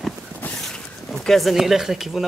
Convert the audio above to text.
אוקיי, אז אני אלך לכיוון.